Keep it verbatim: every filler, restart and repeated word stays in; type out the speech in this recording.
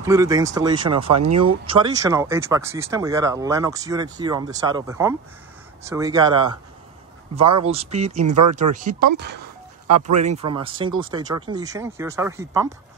Completed the installation of a new traditional H V A C system. We got a Lennox unit here on the side of the home. So we got a variable speed inverter heat pump operating from a single stage air conditioning. Here's our heat pump.